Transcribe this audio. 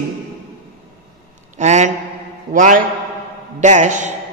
And y dash.